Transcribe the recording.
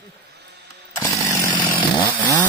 (no speech)